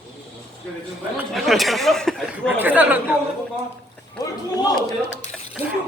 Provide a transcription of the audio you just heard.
이렇게 달라고. 뭘 주워?